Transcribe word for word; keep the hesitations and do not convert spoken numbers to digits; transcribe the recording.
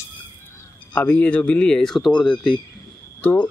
अभी ये जो बिल्ली है इसको तोड़ देती तो।